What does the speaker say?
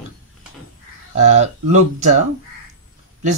Lubda. Please.